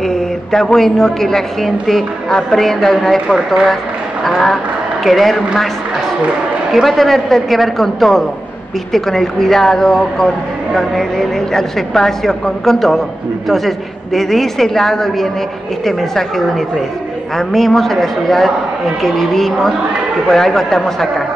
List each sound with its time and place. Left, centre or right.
0.0 s a woman's voice: centre
6.7 s a woman's voice: centre